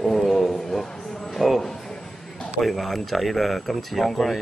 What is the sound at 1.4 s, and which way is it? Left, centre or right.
Speech, centre.